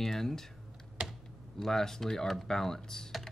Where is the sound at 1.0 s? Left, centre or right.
Centre.